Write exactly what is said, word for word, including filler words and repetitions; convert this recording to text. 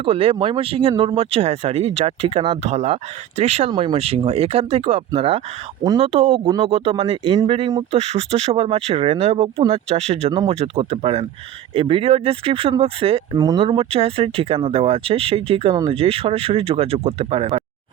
করলে ময়মনসিংহের নূর মৎস্য হ্যাচারি, যার ঠিকানা ধলা, ত্রিশাল, ময়মনসিংহ। এখান থেকেও আপনারা উন্নত ও গুণগত মানের ইনব্রিডিং মুক্ত সুস্থ সবল মাছের রেণু এবং পোনার চাষের জন্য মজুত করতে পারেন। এই ভিডিওর ডিসক্রিপশন বক্সে নূর মৎস্য হ্যাচারির ঠিকানা দেওয়া আছে, সেই ঠিকানা অনুযায়ী সরাসরি যোগাযোগ করতে পারেন।